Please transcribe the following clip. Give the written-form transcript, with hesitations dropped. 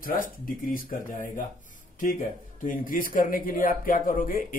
Thrust decrease कर जाएगा। ठीक है, तो इंक्रीज करने के लिए आप क्या करोगे?